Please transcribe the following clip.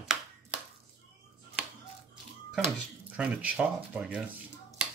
Kind of just trying to chop, I guess.